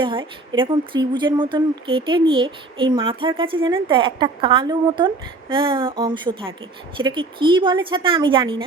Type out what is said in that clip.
হয়, এরকম ত্রিভুজের মতন কেটে নিয়ে এই মাথার কাছে জানেন তো একটা কালো মতন অংশ থাকে, সেটাকে কী বলে ছাতা আমি জানি না।